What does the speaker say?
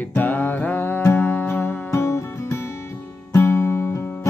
Gitara.